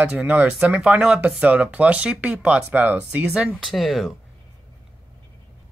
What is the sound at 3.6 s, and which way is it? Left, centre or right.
Speech, centre.